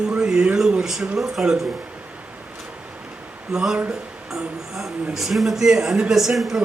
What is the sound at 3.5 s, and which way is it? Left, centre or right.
Speech, centre.